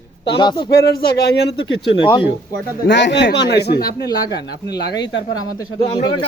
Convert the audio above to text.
আমার তো ফেরের জায়গা, এখানে তো কিচ্ছু নাই। কি না। বানাইছি। এখন আপনি লাগান, আপনি লাগাই তারপর আমাদের সাথে যোগাযোগ।